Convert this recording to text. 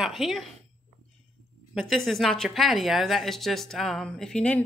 Out here. But this is not your patio. That is just, if you need